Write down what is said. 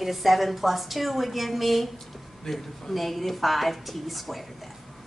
Negative 7 plus 2 would give me negative 5. Negative 5t squared then.